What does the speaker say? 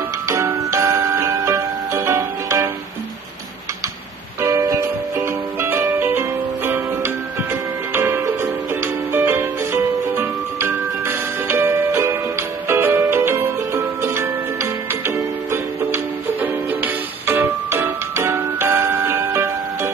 (no speech)